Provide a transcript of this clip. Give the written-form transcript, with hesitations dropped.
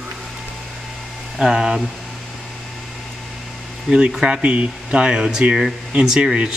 Really crappy diodes here in series.